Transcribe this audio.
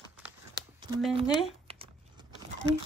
ごめんね。